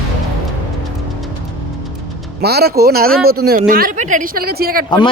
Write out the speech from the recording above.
మారకు నాదేం పోతుంది? మారిపోయి ట్రెడిషనల్ గా చీర కట్టుకో.